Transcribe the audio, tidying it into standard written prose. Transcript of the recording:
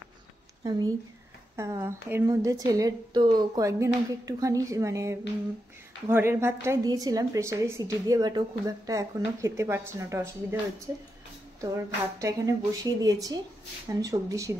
আমি এর মধ্যে ছেলের তো কয়েকদিন ওকে একটুখানি মানে ঘরের ভাতটাই দিয়েছিলাম প্রেশারে সিটি দিয়ে, বাট ও খুব একটা এখনও খেতে পারছে না, ওটা অসুবিধা হচ্ছে। তো ওর ভাতটা এখানে বসিয়ে দিয়েছি, এখানে সবজি সিদ্ধ।